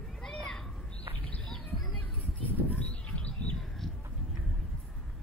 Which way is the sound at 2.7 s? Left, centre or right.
Left.